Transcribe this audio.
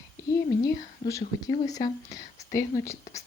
І мені дуже хотілося встигнути.